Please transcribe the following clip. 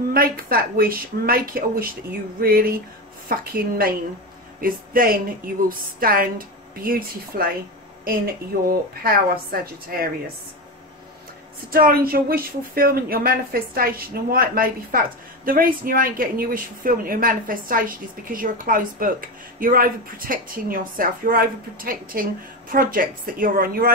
Make that wish, make it a wish that you really fucking mean, because then you will stand beautifully in your power, Sagittarius. So darlings, your wish fulfillment, your manifestation, and why it may be fucked. The reason you ain't getting your wish fulfillment, your manifestation, is because you're a closed book. You're overprotecting yourself. You're overprotecting projects that you're on. You're